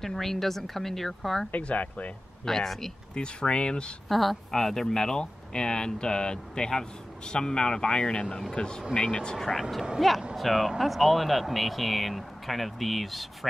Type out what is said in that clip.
And rain doesn't come into your car? Exactly. Yeah. I see. These frames, they're metal, and they have some amount of iron in them because magnets attract it. Yeah. So I'll end up making kind of these